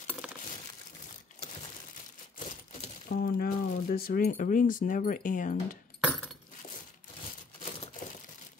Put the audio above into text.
Oh no, these rings never end.